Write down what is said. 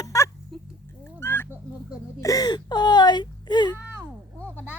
โอ้ ลวงเกินไว้ที โอ้ย อ้าว โอ้ ก็ได